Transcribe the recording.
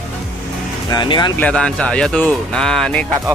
Nah, ini kan kelihatan cahaya tuh. Nah, ini cut off.